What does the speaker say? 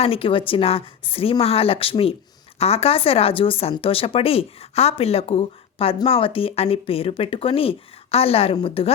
వచ్చిన శ్రీ మహాలక్ష్మి. ఆకాశరాజు సంతోషపడి ఆ పిల్లకు పద్మావతి అని పేరు పెట్టుకొని అల్లారు ముద్దుగా.